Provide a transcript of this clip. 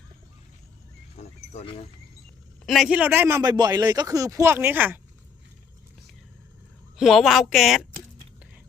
ตัวนี้ ในที่เราได้มาบ่อยๆ เลยก็คือพวกนี้ค่ะ หัววาล์วแก๊ส